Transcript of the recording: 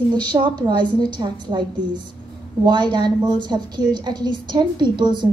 A sharp rise in attacks like these. Wild animals have killed at least 10 people since.